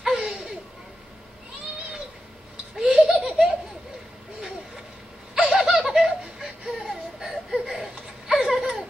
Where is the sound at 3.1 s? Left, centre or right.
Centre.